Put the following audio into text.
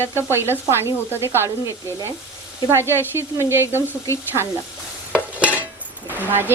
त्यातलं पहिलंच पाणी होतं ते काढून घेतलेलं आहे. ही भाजी अशीच म्हणजे एकदम सुकीच छान लागते भाजी.